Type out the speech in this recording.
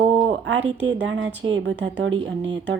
તો આ રીતે દાણા છે એ બધા તળી અને.